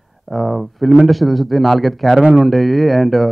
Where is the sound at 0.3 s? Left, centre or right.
Centre.